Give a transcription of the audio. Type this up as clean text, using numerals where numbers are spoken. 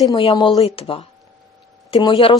Ти моя молитва, ти моя.